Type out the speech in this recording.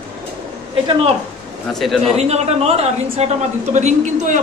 এটা নর। আচ্ছা, এটা নর। রিং আলাটা নর আর রিং ছাড়াটা মাদি। তবে রিং কিন্তু।